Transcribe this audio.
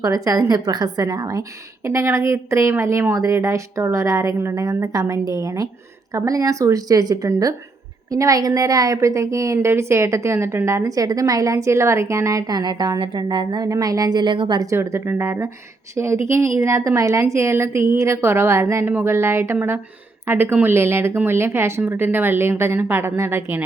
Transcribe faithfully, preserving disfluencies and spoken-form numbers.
കുറച്ച് അതിന്റെ പ്രഹസനമാവേ. എന്റെ കണക്ക് ഇത്രയും വലിയ മോതിരം ഇടാൻ ഇഷ്ടമുള്ളവരാരെങ്കിലും ഉണ്ടെങ്കിൽ ഒന്ന് കമൻറ്റ് ചെയ്യണേ. കമ്മൽ ഞാൻ സൂക്ഷിച്ച് വെച്ചിട്ടുണ്ട്. പിന്നെ വൈകുന്നേരം ആയപ്പോഴത്തേക്ക് എന്റെ ഒരു ചേട്ടത്തി വന്നിട്ടുണ്ടായിരുന്നു. ചേട്ടത്തി മൈലാഞ്ചിയില പറിക്കാനായിട്ടാണ് കേട്ടോ വന്നിട്ടുണ്ടായിരുന്നത്. പിന്നെ മൈലാഞ്ചിയിലൊക്കെ പറിച്ചു കൊടുത്തിട്ടുണ്ടായിരുന്നു. ശരിക്കും ഇതിനകത്ത് മൈലാഞ്ചിയില തീരെ കുറവായിരുന്നു. അതിന്റെ മുകളിലായിട്ട് നമ്മുടെ അടുക്കുമുല്ലയില്ലേ, അടുക്കുമുല്ലയും ഫാഷൻ ഫ്രൂട്ടിന്റെ വള്ളിയും കൂടെ ഇങ്ങനെ പടർന്ന് കിടക്കുകയാണ്.